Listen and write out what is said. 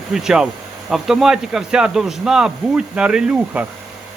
Включав. Автоматика вся должна бути на релюхах.